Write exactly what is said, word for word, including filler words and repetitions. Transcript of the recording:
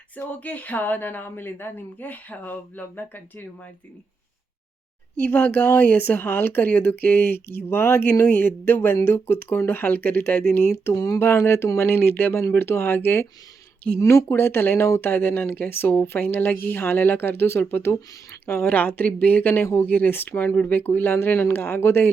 So okay, ನಾನು ಆಮೇಲಿಂದ ನಿಮಗೆ ವ್ಲಾಗ್ನ ಕಂಟಿನ್ಯೂ ಮಾಡ್ತೀನಿ. ಇವಾಗ ಎಸ್, ಹಾಲು ಕರಿಯೋದಕ್ಕೆ ಇವಾಗಿನ್ನೂ ಎದ್ದು ಬಂದು ಕುತ್ಕೊಂಡು ಹಾಲು ಕರಿತಾ ಇದ್ದೀನಿ. ತುಂಬ ಅಂದರೆ ತುಂಬಾ ನಿದ್ದೆ ಬಂದುಬಿಡ್ತು. ಹಾಗೆ ಇನ್ನೂ ಕೂಡ ತಲೆನೋವ್ತಾ ಇದೆ ನನಗೆ. ಸೊ ಫೈನಲಾಗಿ ಹಾಲೆಲ್ಲ ಕರೆದು ಸ್ವಲ್ಪ ಹೊತ್ತು ರಾತ್ರಿ ಬೇಗನೆ ಹೋಗಿ ರೆಸ್ಟ್ ಮಾಡಿಬಿಡಬೇಕು, ಇಲ್ಲಾಂದರೆ ನನಗೆ ಆಗೋದೇ.